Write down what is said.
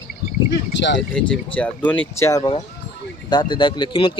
चार. ह्याचे बी चार, दोन्ही चार. बघा, दाते दाखले. किंमत.